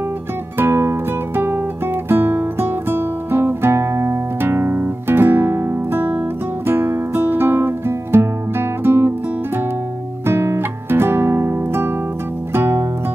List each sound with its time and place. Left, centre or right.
0.6 s music: right
2.0 s guitar: right
10.2 s music: right